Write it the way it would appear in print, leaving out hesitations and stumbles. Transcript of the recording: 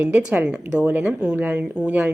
ചലനം. ദോലനം ഊഞ്ഞാലിന്റെ.